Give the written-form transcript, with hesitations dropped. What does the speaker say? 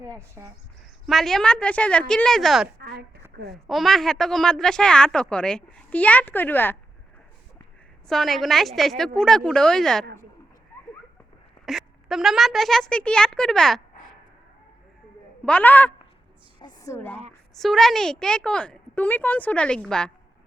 মালিয়া মাদ্রাসায় যার কিল্লাই জ্বর? ও মা, হেত গো মাদ্রাসায় আটও করে। কি আর্ট করবা? সন এগুলো আসতে আসতে কুড়া কুড়া ওই যার। তোমরা মাদ্রাসায় আজকে কি আর্ট করবা বলো? সুরানি। কে তুমি কোন সুরা লিখবা?